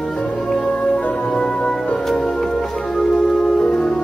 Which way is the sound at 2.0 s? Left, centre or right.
Centre.